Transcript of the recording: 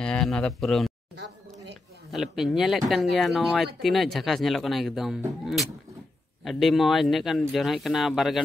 ᱦᱮᱸ, ᱱᱚᱣᱟ ᱫᱚ ᱯᱩᱨᱟᱹᱣ᱾ ᱛᱟᱦᱞᱮ ᱯᱮ ᱧᱮᱞᱮᱫ ᱠᱟᱱ ᱜᱮᱭᱟ ᱱᱚᱜᱼᱚᱭ ᱛᱤᱱᱟᱹᱜ ᱡᱷᱟᱠᱟᱥ ᱧᱮᱞᱚᱜ ᱠᱟᱱᱟ ᱮᱠᱫᱚᱢ᱾ ᱟᱹᱰᱤ ᱢᱚᱡᱽ, ᱤᱱᱟᱹᱜ ᱜᱟᱱ ᱡᱚᱱ ᱦᱩᱭᱩᱜ ᱠᱟᱱᱟ, ᱵᱟᱨ ᱜᱟᱱ᱾